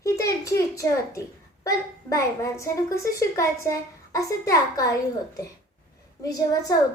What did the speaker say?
ही त्यांची इच्छा होती, पण बाई माणसानं कसं शिकायचं आहे असं त्या काळी होते. मी जेव्हा